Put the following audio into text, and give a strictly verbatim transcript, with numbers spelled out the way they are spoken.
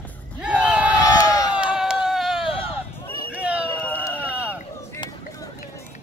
Yeah!